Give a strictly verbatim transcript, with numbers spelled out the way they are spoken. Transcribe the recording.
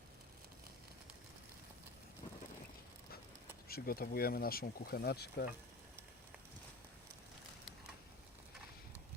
Przygotowujemy naszą kucheneczkę.